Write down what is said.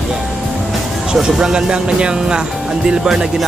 Ayan. So sobrang ganda ang kanyang handlebar na ginamit.